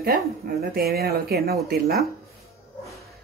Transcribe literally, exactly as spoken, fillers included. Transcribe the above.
அதில் தேவையான அளவுக்கு எண்ணெய் ஊற்றிடலாம்.